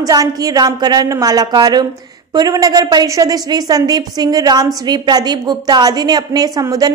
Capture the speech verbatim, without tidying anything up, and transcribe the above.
जानकी रामकरण मालाकार, पूर्व नगर परिषद श्री संदीप सिंह राम, श्री प्रदीप गुप्ता आदि ने अपने संबोधन।